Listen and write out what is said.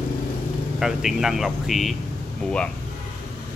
Các tính năng lọc khí, bù ẩm.